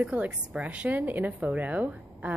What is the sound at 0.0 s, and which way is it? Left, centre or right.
A woman's voice, centre.